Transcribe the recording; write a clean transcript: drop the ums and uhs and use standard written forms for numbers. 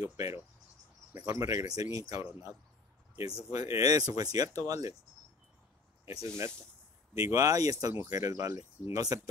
Pero mejor me regresé bien encabronado. Y eso fue cierto, vale. Eso es neta. Digo, ay, estas mujeres, vale. No se